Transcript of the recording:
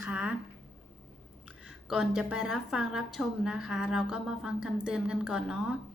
คะ ก่อนจะไปรับฟังรับชมนะคะ เราก็มาฟังคำเตือนกันก่อนเนาะ